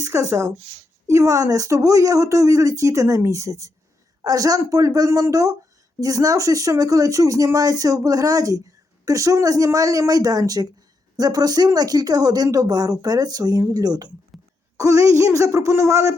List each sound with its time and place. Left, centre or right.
0.0 s speech: right
14.8 s speech: right